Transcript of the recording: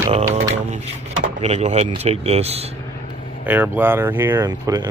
I'm gonna go ahead and take this air bladder here and put it